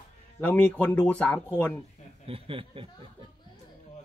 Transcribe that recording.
เรามีคนดู3 คน